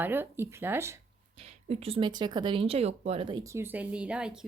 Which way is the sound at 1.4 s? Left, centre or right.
Right.